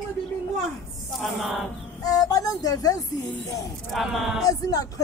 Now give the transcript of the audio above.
Iminqwazi. Banendebe ezinde.